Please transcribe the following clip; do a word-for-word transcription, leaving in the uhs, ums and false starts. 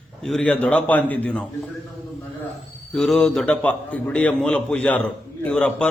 ಇವರಿಗೆ ದೊಡ್ಡಪ್ಪ ಅಂತಿದ್ವಿ ನಾವು. ಇವರು ದೊಡ್ಡಪ್ಪ, ಈ ಗುಡಿಯ ಮೂಲ ಪೂಜಾರರು. ಇವರಪ್ಪ.